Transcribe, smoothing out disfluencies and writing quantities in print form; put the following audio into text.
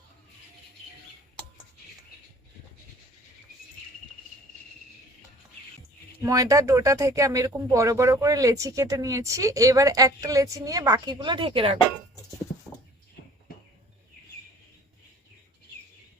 ময়দার ডোটা থেকে আমি এরকম বড় বড় করে লেচি কেটে নিয়েছি। এবার একটা লেচি নিয়ে বাকিগুলো ঢেকে রাখবো।